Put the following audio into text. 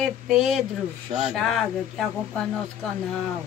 Pedro Chaga, que acompanha nosso canal.